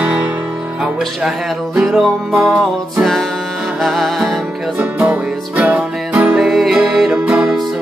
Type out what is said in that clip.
I wish I had a little more time, 'cause I'm always running late. I'm running so